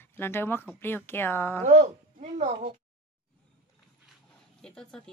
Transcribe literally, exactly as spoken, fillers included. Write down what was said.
Lần đầu mất không liêu kia. Chị tôi cho.